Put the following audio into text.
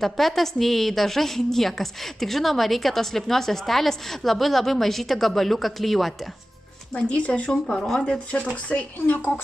Tapetas, nei dažai, niekas. Tik žinoma, reikia tos lipnios juostelės labai labai mažytį gabaliuką klijuoti. Bandysiu aš jum parodyt, čia toksai nekoks.